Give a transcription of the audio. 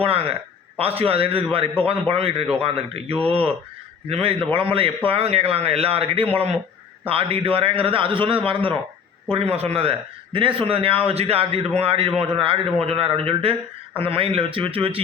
போனாங்க. பாசிட்டிவாக அதை எடுத்துக்கு பாரு. இப்போ உட்காந்து புலம்பிகிட்டு இருக்கு உட்காந்துக்கிட்டு. ஐயோ, இந்த மாதிரி இந்த புலம்பலை எப்போ வேணாலும் கேட்கலாங்க, எல்லாருக்கிட்டையும் புலம்பும். ஆட்டிக்கிட்டு வரேங்கிறது அது சொன்னது மறந்துடும். பூர்ணிமா சொன்னதை தினேஷ் சொன்னதை ஞாபகம் வச்சுக்கிட்டு ஆட்டிட்டு போங்க, ஆட்டிட்டு போங்க சொன்னார், ஆட்டிட்டு போங்க சொன்னார் அப்படின்னு சொல்லிட்டு அந்த மைண்டில் வச்சு வச்சு வச்சு.